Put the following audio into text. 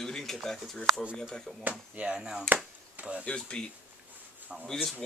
We didn't get back at 3 or 4. We got back at 1. Yeah, I know, but it was beat. Oh, we just.